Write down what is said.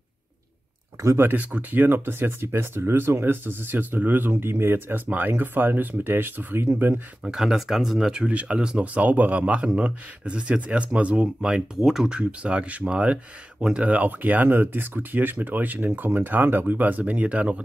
drüber diskutieren, ob das jetzt die beste Lösung ist. Das ist jetzt eine Lösung, die mir jetzt erstmal eingefallen ist, mit der ich zufrieden bin. Man kann das Ganze natürlich alles noch sauberer machen, ne? Das ist jetzt erstmal so mein Prototyp, sage ich mal. Und auch gerne diskutiere ich mit euch in den Kommentaren darüber. Also wenn ihr da noch